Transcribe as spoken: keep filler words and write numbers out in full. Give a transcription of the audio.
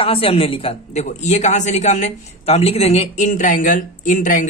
कहां से हमने लिखा, देखो ये कहां से लिखा हमने, तो हम लिख देंगे in triangle, in triangle.